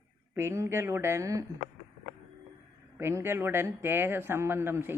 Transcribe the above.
பெண்களுடன் தேக சம்பந்தம்.